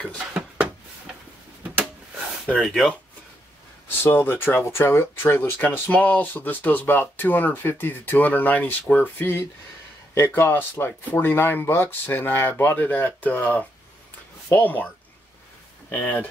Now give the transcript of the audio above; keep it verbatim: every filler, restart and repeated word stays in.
'Cause there you go. So the travel tra trailer is kinda small, so this does about two hundred fifty to two hundred ninety square feet. It costs like forty-nine bucks, and I bought it at uh, Walmart. And